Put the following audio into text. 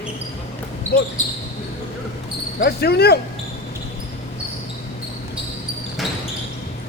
뭐, 나이스 재훈이 형!